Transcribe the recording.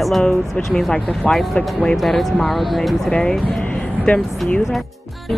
Loads, which means like the flights look way better tomorrow than they do today. Them views are